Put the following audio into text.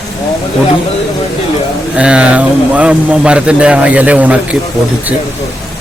പൊടി മരത്തിന്റെ ആ ഇല ഉണക്കി പൊടിച്ച്.